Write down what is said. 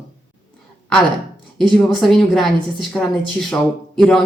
Ale jeśli po postawieniu granic jesteś karany ciszą, ironią,